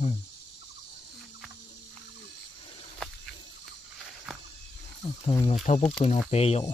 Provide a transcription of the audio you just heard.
Thằng thâu bốc cứ nó bé dụ.